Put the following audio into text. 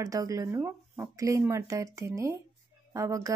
ಮಾಡಿದಾಗ್ಲೂ clean ಮಾಡ್ತಾ ಇರ್ತೀನಿ. ಆವಾಗ.